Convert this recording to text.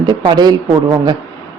படையல் போடுவோங்க.